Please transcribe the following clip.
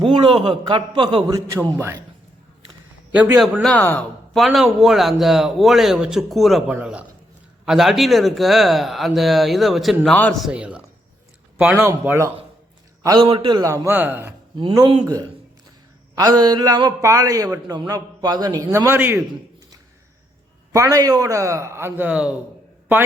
பூலோக கற்பக விருட்சம்பாய். எப்படி அப்படின்னா, பனை ஓலை, அந்த ஓலையை வச்சு கூரை பண்ணலாம். அந்த அடியில் இருக்க அந்த இதை வச்சு நார் செய்யலாம். பணம் பலம். அது மட்டும் இல்லாமல் நொங்கு, அது இல்லாமல் பாலையை வெட்டினோம்னா பதனி. இந்த மாதிரி பனையோட அந்த.